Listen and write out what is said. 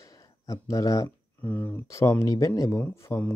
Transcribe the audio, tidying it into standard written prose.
আপনারা ফর্ম নেবেন এবং ফর্ম।